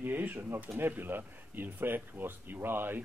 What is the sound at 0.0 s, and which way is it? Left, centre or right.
Speech, right.